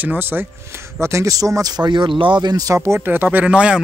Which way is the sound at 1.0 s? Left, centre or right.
Right.